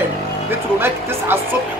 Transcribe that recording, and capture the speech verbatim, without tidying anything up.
مترو ماك تسعة الصبح.